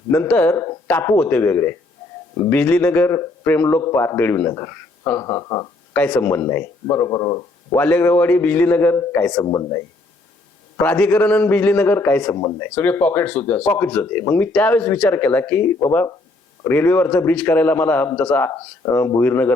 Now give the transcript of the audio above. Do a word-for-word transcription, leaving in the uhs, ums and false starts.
नंतर टापू होते वेगळे, बिजलीनगर, प्रेमलोक पार्क, दळवीनगर. हा हा हा काय संबंध नाही. बरोबर बरोबर वाल्हेकरवाडी, बिजलीनगर काय संबंध नाही. प्राधिकरण आणि बिजलीनगर काय संबंध नाही. सगळे पॉकेट्स होते असे. पॉकेट्स होते. मग मी त्यावेळेस विचार केला की बाबा, रेल्वेवरचा ब्रिज करायला मला जसा अं, भोईरनगर.